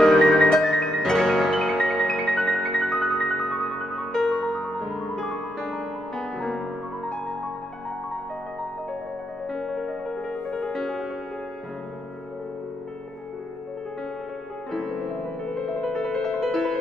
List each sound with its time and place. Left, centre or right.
0.0 s music: centre
4.1 s music: centre
9.5 s music: centre
14.7 s music: centre